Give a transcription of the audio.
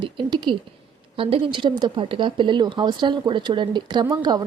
ఇంటికి అందగించడంతో పాటుగా పిల్లలు అవసరాలను కూడా చూడండి. క్రమంగా.